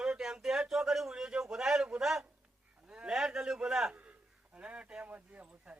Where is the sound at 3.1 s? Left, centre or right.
Centre.